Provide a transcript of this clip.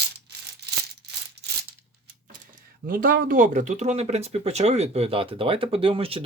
Ну да, добре, тут руни, в принципі, почали відповідати. Давайте подивимося, чи